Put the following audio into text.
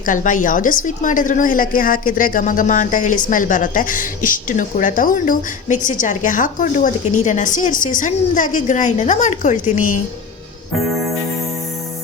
ಅಲ್ವಾ? ಯಾವುದೇ ಸ್ವೀಟ್ ಮಾಡಿದ್ರೂ ಏಲಕ್ಕಿ ಹಾಕಿದರೆ ಘಮ ಘಮ ಅಂತ ಹೇಳಿ ಸ್ಮೆಲ್ ಬರುತ್ತೆ. ಇಷ್ಟನ್ನು ಕೂಡ ತಗೊಂಡು ಮಿಕ್ಸಿ ಜಾರ್ಗೆ ಹಾಕ್ಕೊಂಡು ಅದಕ್ಕೆ ನೀರನ್ನು ಸೇರಿಸಿ ಸಣ್ಣದಾಗಿ ಗ್ರೈಂಡನ್ನು ಮಾಡ್ಕೊಳ್ತೀನಿ.